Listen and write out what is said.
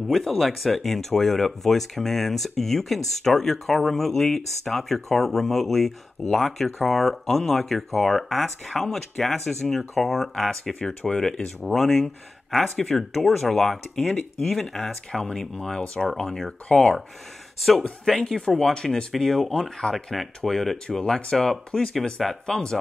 With Alexa in Toyota voice commands, you can start your car remotely, stop your car remotely, lock your car, unlock your car, ask how much gas is in your car, ask if your Toyota is running, ask if your doors are locked, and even ask how many miles are on your car. So thank you for watching this video on how to connect Toyota to Alexa. Please give us that thumbs up.